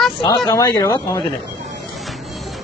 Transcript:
Aha tramvay geliyor bak Muhammed Ali.